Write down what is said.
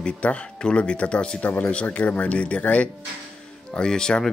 भित्ता, ठुलो भित्ता त अस्ति तपाईँलाई सकेर मैले देखाएँ। अब यो सानो।